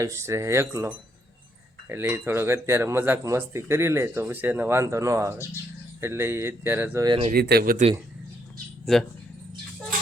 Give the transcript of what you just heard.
આયુષ રહે એકલો, એટલે એ થોડોક અત્યારે મજાક મસ્તી કરી લે તો પછી એને વાંધો ન આવે. એટલે એ અત્યારે જો એની રીતે બધું જો.